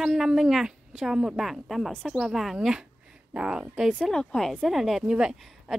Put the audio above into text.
150.000 cho một bảng tam bảo sắc hoa vàng nha. Đó, cây rất là khỏe, rất là đẹp như vậy. Ở